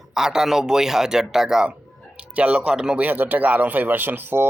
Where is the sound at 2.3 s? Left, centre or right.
Right.